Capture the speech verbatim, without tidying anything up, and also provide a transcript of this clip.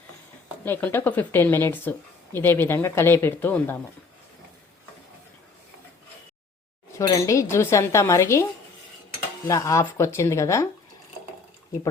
లేకుంటే ఒక fifteen minutes ఇదే విధంగా కలియపెడుతూ ఉందాము. చూడండి, జ్యూస్ అంతా మరిగి ఇలా ఆఫ్కి వచ్చింది కదా. ఇప్పుడు.